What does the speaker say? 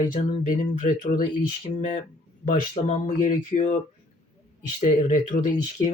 Aycan'ın benim retroda ilişkime başlamam mı gerekiyor? İşte retroda ilişkiye